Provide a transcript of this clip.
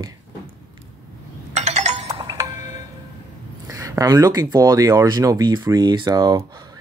I'm looking for the original V3, so.